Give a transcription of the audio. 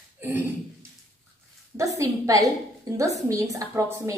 The simple in this means approximately.